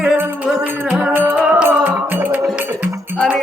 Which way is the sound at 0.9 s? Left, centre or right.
Right.